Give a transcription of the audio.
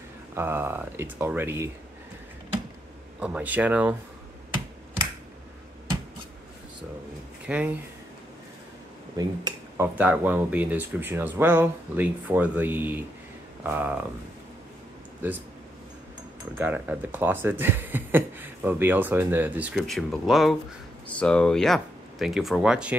It's already on my channel. So, okay. Link of that one will be in the description as well. Link for the this, forgot it at the closet, will be also in the description below. So yeah, thank you for watching.